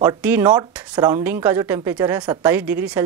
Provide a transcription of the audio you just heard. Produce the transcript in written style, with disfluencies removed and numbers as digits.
और T0 surrounding का जो टेम्परेचर है 27 डिग्री।